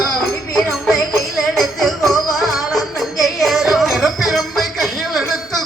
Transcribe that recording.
பிரம்பை கையில் எடுத்து கோபாலன் தங்கையரோ. பிரம்பை கையில் எடுத்து.